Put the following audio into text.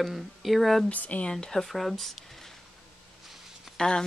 Ear rubs and hoof rubs.